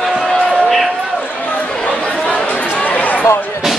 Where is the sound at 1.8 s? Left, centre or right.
Left.